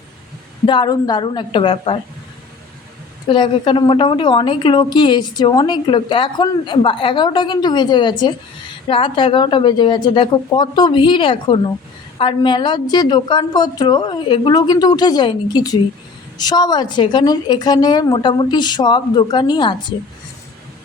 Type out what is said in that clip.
দারুণ দারুণ একটা ব্যাপার। তো দেখো এখানে মোটামুটি অনেক লোকই এসছে, অনেক লোক। এখন 11টা কিন্তু বেজে গেছে, রাত 11টা বেজে গেছে। দেখো কত ভিড় এখনও। আর মেলার যে দোকানপত্র এগুলো কিন্তু উঠে যায়নি কিছুই, সব আছে এখানে। এখানে মোটামুটি সব দোকানই আছে।